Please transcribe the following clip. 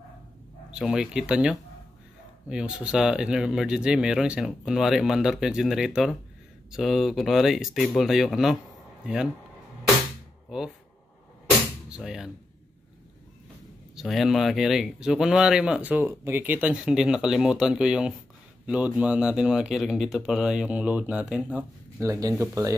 So makikita nyo yung sa emergency meron, kunwari umandar pa yung generator. So kunwari stable na yung ano, ayan, off. So ayan. So ayan mga kirig. So kunwari so makikita nyo din, nakalimutan ko yung load natin mga kirig. Dito para yung load natin, no? Lagyan ko pala.